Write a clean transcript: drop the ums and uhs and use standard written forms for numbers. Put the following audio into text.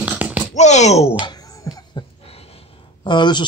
Whoa! This is